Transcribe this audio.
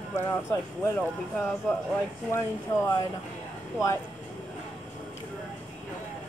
When I was like little, because I was like wanting to learn like.